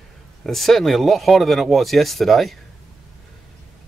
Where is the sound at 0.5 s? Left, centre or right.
Centre.